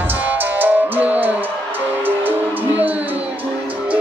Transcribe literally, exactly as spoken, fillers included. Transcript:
Yeah. Yeah.